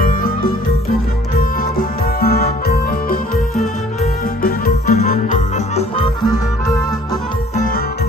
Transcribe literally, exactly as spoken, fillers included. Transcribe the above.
(no speech)